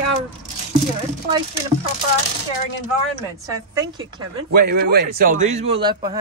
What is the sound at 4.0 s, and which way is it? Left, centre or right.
A man's voice, right.